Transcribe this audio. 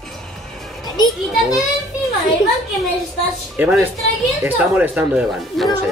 Quítate de encima, Evan, que me estás Evan distrayendo. Está molestando, Evan. Vamos allá.